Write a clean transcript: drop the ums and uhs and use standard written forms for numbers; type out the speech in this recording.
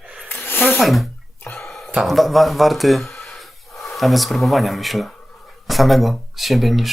Ale fajny. Tak. Warty nawet spróbowania, myślę. Samego z siebie niż.